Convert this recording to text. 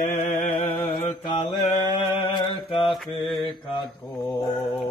Alerta, alerta, pecador.